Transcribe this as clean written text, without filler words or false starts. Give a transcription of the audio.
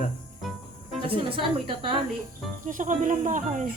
Kasi nasaan mo itatali? Nasa kabilang bahay.